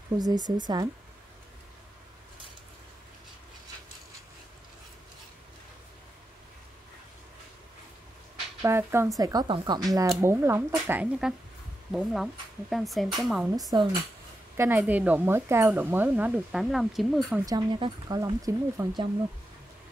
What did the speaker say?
Fuji sứ xám. Và cần sẽ có tổng cộng là 4 lóng tất cả nha các anh. 4 lóng. Các anh xem cái màu nước sơn này. Cái này thì độ mới cao, độ mới của nó được 85-90% nha các anh, có lóng 90% luôn.